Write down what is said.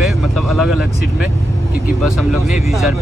मतलब अलग अलग सीट में, क्योंकि बस हम लोग ने रिजर्व।